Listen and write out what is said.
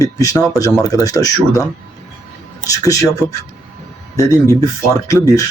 Bitmiş. Ne yapacağım arkadaşlar? Şuradan çıkış yapıp dediğim gibi farklı bir